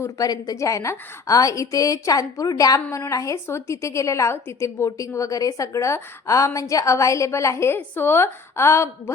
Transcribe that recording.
दूरपर्यंत जे आहे ना, इथे चांदपूर डॅम म्हणून आहे. सो तिथे गेलेलो आहोत. तिथे बोटिंग वगैरे सगळं म्हणजे अवायलेबल आहे. सो.